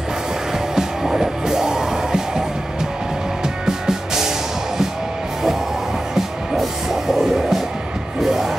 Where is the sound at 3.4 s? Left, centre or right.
Centre.